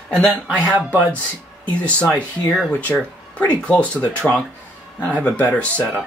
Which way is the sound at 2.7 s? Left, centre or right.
Left.